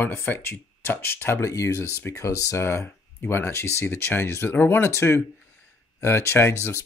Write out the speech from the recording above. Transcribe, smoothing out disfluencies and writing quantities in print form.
Won't affect you touch tablet users because you won't actually see the changes. But there are one or two changes I've